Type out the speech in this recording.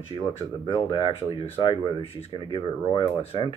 She looks at the bill to actually decide whether she's going to give it royal assent.